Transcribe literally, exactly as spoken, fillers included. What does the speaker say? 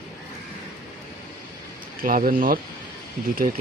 ক্লাবের নর দুটোই।